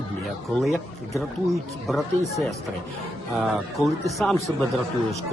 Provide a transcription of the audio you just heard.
Біблія, коли дратують брати і сестри, коли ти сам себе дратуєш.